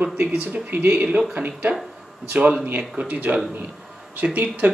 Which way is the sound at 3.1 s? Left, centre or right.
Right.